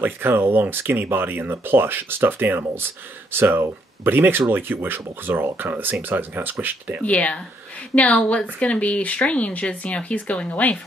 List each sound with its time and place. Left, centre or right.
0.0 s speech: right
7.0 s speech: left